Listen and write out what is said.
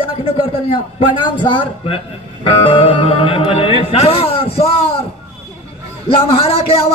मजाक न करतनी। प्रणाम सर। क्या कहले रे सर? सर सर लम्हारा के।